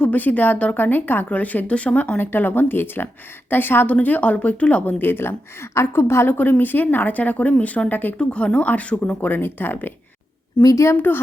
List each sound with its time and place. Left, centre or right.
0.0 s speech: left
2.1 s speech: left
3.9 s speech: left
6.3 s speech: left
8.2 s speech: centre; by 9.9 s left
10.6 s a woman's voice: left
10.9 s speech: left